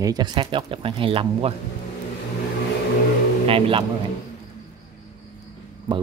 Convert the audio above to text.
Nghĩ chắc sát gốc chắc khoảng 25 quá. 25 các bạn. Bự.